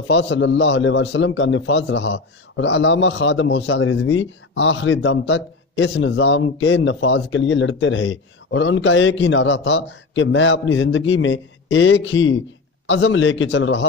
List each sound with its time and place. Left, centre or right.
0.0 s a man's voice: left